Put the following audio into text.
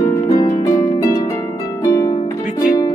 Bitti.